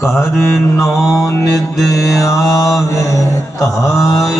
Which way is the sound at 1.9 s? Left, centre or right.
Left.